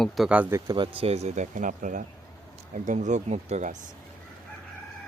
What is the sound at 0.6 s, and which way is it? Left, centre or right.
Speech, right.